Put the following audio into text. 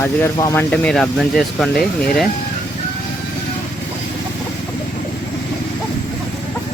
రాజుగారి ఫామ్ అంటే మీరు అర్థం చేసుకోండి మీరే.